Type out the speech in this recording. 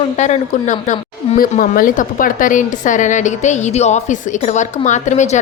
ఉంటారనుకున్నాం, మమ్మల్ని తప్పు పడతారేంటి సార్ అని అడిగితే, ఇది ఆఫీస్, ఇక్కడ వర్క్ మాత్రమే.